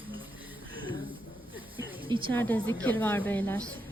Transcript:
İçeride zikir var beyler.